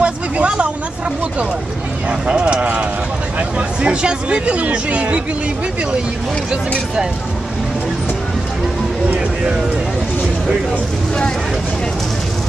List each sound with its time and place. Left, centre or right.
0.0 s vehicle: right
2.0 s a sound: centre
3.3 s speech: right
9.1 s vehicle: right